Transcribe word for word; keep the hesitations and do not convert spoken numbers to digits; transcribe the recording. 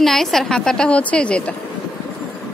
Nice. আর হাতাটা হচ্ছে যেটা।